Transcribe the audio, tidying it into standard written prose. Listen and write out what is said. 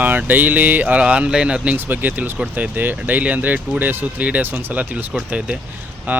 Daily online earnings ಬಗ್ಗೆ ತಿಳಿಸ್ಕೊಡ್ತಾ ಇದ್ದೆ. ಡೈಲಿ ಅಂದರೆ 2 ಡೇಸು, 3 ಡೇಸ್ ಒಂದು ಸಲ ತಿಳಿಸ್ಕೊಡ್ತಾ ಇದ್ದೆ.